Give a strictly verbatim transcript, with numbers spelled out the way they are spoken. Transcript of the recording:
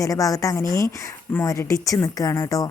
ചില ഭാഗത്ത് അങ്ങനെ മുരടിച്ച് നിൽക്കുകയാണ് കേട്ടോ.